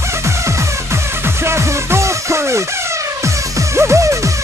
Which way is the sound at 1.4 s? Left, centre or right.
Right.